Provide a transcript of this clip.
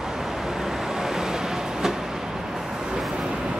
(no speech)